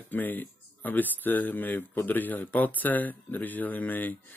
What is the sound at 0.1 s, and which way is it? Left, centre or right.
Speech, left.